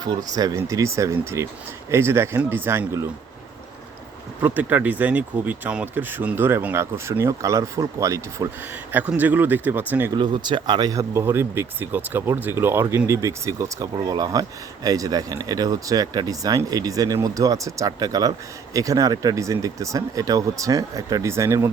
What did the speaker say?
47373। এই যে দেখেন ডিজাইনগুলো, প্রত্যেকটা ডিজাইনই খুবই চমৎকার, সুন্দর এবং আকর্ষণীয়, কালারফুল, কোয়ালিটিফুল। এখন যেগুলো দেখতে পাচ্ছেন এগুলো হচ্ছে 2.5 হাত বহরি বেক্সি গজ কাপড়, যেগুলো অর্গেন্ডি বেক্সি গজ কাপড় বলা হয়। এই যে দেখেন, এটা হচ্ছে একটা ডিজাইন, এই ডিজাইনের মধ্যেও আছে চারটা কালার। এখানে আরেকটা ডিজাইন দেখতেছেন, এটাও হচ্ছে একটা ডিজাইনের মধ্যে।